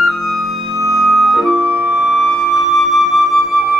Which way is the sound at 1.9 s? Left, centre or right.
Centre.